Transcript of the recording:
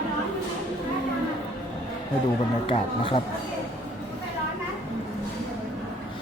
ให้ดูบรรยากาศนะครับ